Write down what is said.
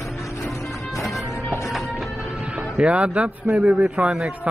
Yeah, that's maybe we try next time.